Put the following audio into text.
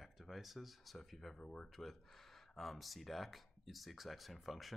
Devices. So if you've ever worked with cDAQ, it's the exact same function.